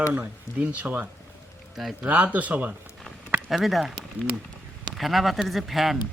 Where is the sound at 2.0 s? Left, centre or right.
Right.